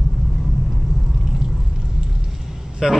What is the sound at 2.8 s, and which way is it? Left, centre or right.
Speech, centre.